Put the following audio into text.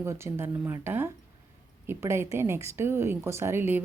వచ్చిందన్నమాట. ఇప్పుడైతే నెక్స్ట్ ఇంకోసారి లీవ్.